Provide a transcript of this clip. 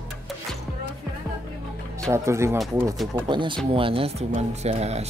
150 tuh. Pokoknya semuanya cuman saya.